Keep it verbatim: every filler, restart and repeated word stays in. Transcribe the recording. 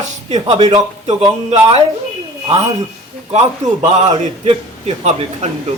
আসতে হবে রক্ত গঙ্গায়, আর কতবার দেখতে হবে খণ্ড।